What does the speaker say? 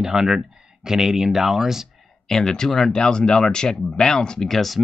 Canadian dollars, and the $200,000 check bounced because